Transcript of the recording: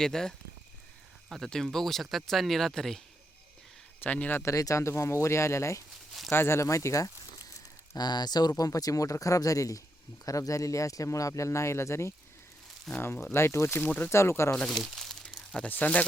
येतं. आता तुम्ही बघू शकता, चांदणी रात्र आहे, चांदणी रात्र आहे. चांदू मामा वरी आलेला आहे. काय झालं माहिती का? सौर पंपाची मोटर खराब झालेली असल्यामुळं आपल्याला नाही इलाजाने लाईटवरची मोटर चालू करावं लागली. आता संध्याकाळ.